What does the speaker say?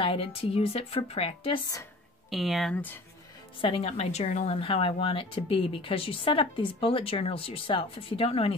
Decided to use it for practice and setting up my journal and how I want it to be, because you set up these bullet journals yourself. If you don't know